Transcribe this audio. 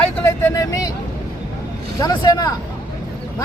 నాయకులైతేనేమి, Janasena.